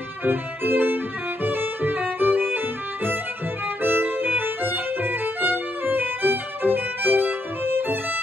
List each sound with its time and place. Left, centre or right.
0.2 s music: right
1.4 s violin: right
3.8 s violin: right